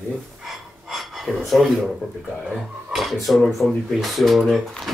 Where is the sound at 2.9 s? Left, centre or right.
Centre.